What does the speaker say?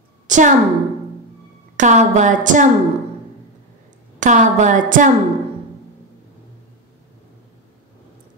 ചം, കവചം, കവചം.